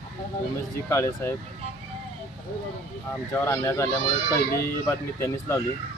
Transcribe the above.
उमेशजी काळे साहेब आमच्यावर अन्याय झाल्यामुळे पहिली बातमी त्यांनीच लावली.